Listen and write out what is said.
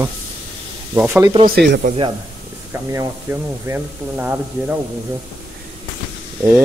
Igual eu falei pra vocês, rapaziada. Esse caminhão aqui eu não vendo por nada, dinheiro algum, viu?